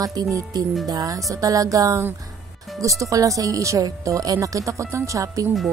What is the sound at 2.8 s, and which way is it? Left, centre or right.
Speech, right.